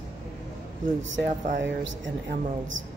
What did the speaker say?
Blue sapphires and emeralds.